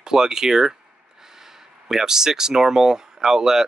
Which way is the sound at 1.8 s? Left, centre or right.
Centre.